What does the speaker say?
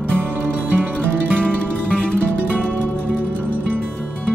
(no speech)